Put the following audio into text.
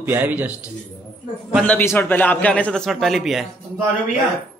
पिया है अभी जस्ट 15-20 मिनट पहले, आपके आने से 10 मिनट पहले पिया है। तुम तो आ जाओ भैया।